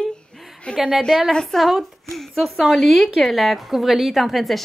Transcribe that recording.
Fait qu'Annabelle, elle saute sur son lit, que la couvre-lit est en train de sécher.